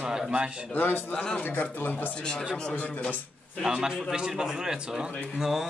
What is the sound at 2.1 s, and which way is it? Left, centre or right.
Speech, centre.